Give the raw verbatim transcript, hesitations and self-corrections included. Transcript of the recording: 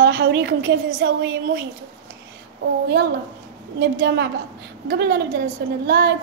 راح اوريكم كيف نسوي موهيتو، ويلا نبدأ مع بعض. قبل لا نبدأ لا تنسون ال like.